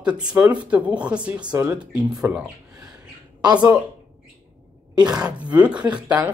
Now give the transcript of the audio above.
Der 12. Woche sich sollen impfen lassen. Also, ich habe wirklich gedacht,